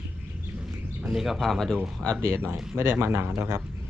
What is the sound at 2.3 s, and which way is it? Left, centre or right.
Speech, right.